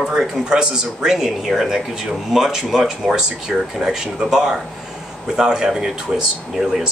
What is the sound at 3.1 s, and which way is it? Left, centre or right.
Speech, centre.